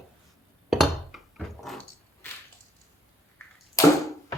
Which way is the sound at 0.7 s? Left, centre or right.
Centre.